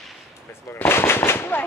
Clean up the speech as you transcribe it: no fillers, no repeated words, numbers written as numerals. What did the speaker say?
Been smoking.